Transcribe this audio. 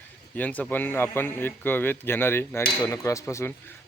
यांचं पण आपण एक वेत घेणार आहे नारी सुवर्ण क्रॉसपासून.